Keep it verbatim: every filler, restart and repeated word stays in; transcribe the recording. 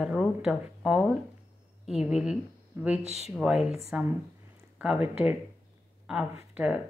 Root of all evil, which while some coveted after.